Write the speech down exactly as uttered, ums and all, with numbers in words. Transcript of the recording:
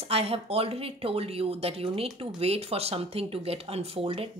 I have already told you that you need to wait for something to get unfolded.